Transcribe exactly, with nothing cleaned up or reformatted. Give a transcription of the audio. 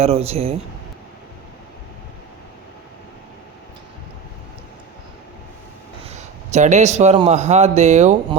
છે. જડેશ્વર મહાદેવ.